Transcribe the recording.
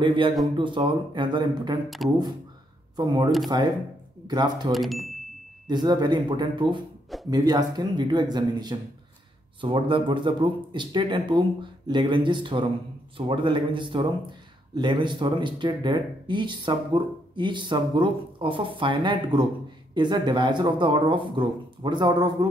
Today we are going to solve another important proof from Module 5, Graph Theory. This is a very important proof, may be asked in VTU examination. So what is the proof? State and prove Lagrange's theorem. So what is the Lagrange's theorem? Lagrange's theorem states that each subgroup of a finite group is a divisor of the order of group. What is the order of group?